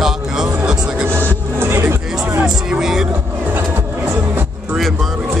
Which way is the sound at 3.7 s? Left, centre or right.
Right.